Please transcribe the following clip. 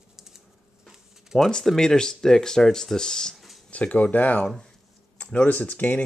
Once the meter stick starts to go down, notice it's gaining.